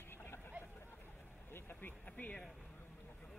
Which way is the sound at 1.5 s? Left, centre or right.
Left.